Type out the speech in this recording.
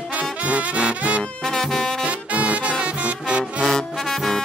(no speech)